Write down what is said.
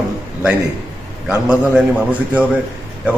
লাইনে, গান বাজনা লাইনে মানুষ হইতে হবে। এবং